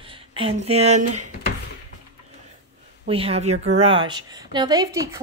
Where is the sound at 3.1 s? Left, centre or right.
Right.